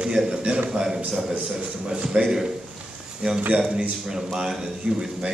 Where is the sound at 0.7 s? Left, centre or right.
Centre.